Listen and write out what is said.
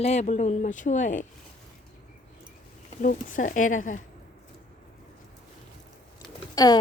เล่บอลลูนมาช่วย ลูกเซอร์เอสอะค่ะ